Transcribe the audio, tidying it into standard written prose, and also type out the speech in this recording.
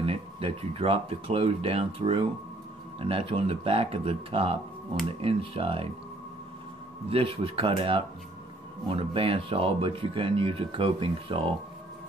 In it that you drop the clothes down through, and that's on the back of the top on the inside. This was cut out on a bandsaw, but you can use a coping saw.